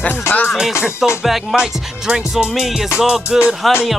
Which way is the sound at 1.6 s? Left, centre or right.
Centre.